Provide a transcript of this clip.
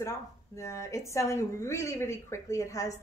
At all. It's selling really, really quickly. It has